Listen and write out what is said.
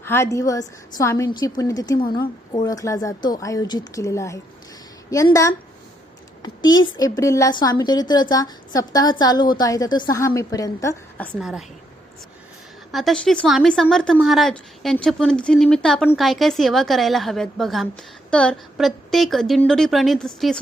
हा दिवस स्वामींची पुण्यतिथी म्हणून ओळखला जातो, आयोजित केलेला आहे. यंदा 30 एप्रिलला स्वामीचरित्राचा सप्ताह चालू होत आहे, तर तो 6 मेपर्यंत असणार आहे. आता श्री स्वामी समर्थ महाराज यांच्या पुण्यतिथीनिमित्त आपण काय काय सेवा करायला हव्यात बघा. तर प्रत्येक दिंडोरी प्रणित श्री.